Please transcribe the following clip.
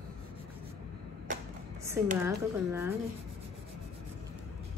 Xanh lá tới phần lá này.